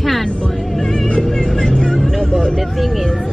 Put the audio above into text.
Can, but No, but the thing is,